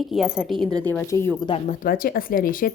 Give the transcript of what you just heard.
यासाठी इंद्रदेवाचे योगदान महत्त्वाचे असल्याने.